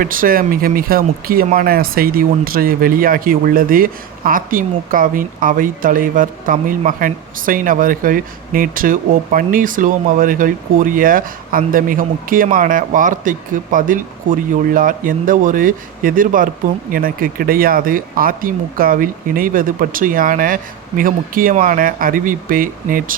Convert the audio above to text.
பெற்ற மிக மிக முக்கியமான செய்தி ஒன்று வெளியாகி உள்ளது. அதிமுகவின் அவைத் தலைவர் தமிழ் மகன் ஹுசைன் அவர்கள் நேற்று ஓ பன்னீர்செல்வம் அவர்கள் கூறிய அந்த மிக முக்கியமான வார்த்தைக்கு பதில் கூறியுள்ளார். எந்த ஒரு எதிர்பார்ப்பும் எனக்கு கிடையாது. அதிமுகவில் இணைவது பற்றியான மிக முக்கியமான அறிவிப்பை நேற்று.